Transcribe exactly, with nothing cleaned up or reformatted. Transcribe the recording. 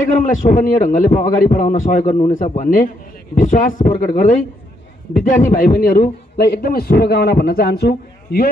कार्यक्रमलाई शोभनीय ढङ्गले अगाडि बढाउन सहयोग गर्नुहुनेछ भन्ने विश्वास प्रकट गर्दै विद्यार्थी भाइ बहिनीहरूलाई एकदमै शुभकामना भन्न चाहन्छु। यो।